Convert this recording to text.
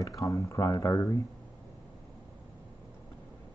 Common carotid artery.